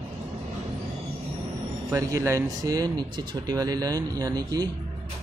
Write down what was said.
ऊपर की लाइन से नीचे छोटी वाली लाइन, यानी कि।